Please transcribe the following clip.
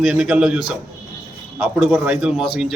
ఎన్నికల్లో చూసాం. అప్పుడు కూడా రైతులు మోసగించే.